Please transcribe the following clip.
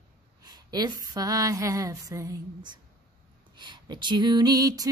If I have things that you need to.